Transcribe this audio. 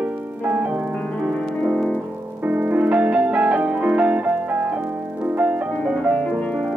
(no speech)